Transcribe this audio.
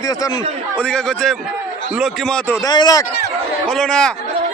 দ্বিতীয় স্থান অধিকার করছে লক্ষ্মী মাহাতো। দেখা যাক, হলো না।